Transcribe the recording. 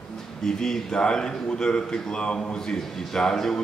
I vi i dalje udarate glavom u zid, i dalje.